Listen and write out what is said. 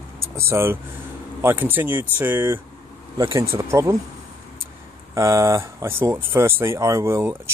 So I continued to look into the problem. I thought firstly I will